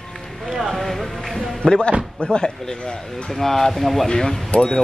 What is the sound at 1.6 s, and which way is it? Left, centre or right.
Speech, left.